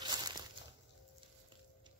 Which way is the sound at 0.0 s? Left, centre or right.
Centre.